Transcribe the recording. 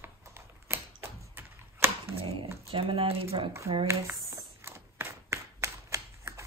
Okay, Gemini, Libra, Aquarius.